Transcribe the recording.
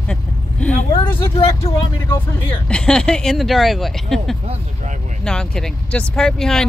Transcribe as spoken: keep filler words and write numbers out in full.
Now, where does the director want me to go from here? In the driveway. No, not in the driveway. No, I'm kidding. Just park behind.